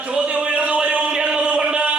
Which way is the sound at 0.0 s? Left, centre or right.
Right.